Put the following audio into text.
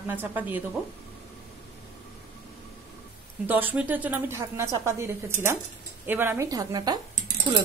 ঢাকনা চাপা দিয়ে দেবো। 10 মিনিটের জন্য আমি ঢাকনা চাপা দিয়ে রেখেছিলাম। এবার আমি ঢাকনাটা খুলে।